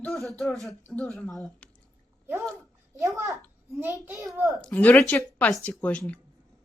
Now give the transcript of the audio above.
Дуже, дуже, дуже мало. Його знайти в До речі, як в пасті кожній.